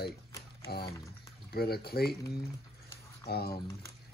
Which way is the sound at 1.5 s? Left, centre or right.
Left.